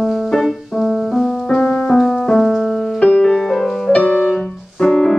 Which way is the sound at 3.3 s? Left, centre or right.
Centre.